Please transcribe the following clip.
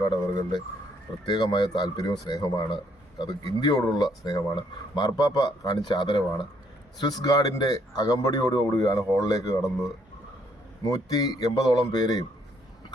അവരുടെ പ്രത്യേകമായ താല്പര്യവും സ്നേഹമാണ്. അത് ഇന്ത്യയോടുള്ള സ്നേഹമാണ്. മാർപ്പാപ്പ കാണിച്ച ആദരവാണ്. സ്വിസ് ഗാർഡിന്റെ അകമ്പടിയോടുകൂടിയാണ് ഹാളിലേക്ക് കടന്നത്. 180ഓളം പേരെയും.